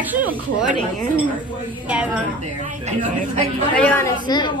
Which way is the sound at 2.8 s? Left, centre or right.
Right.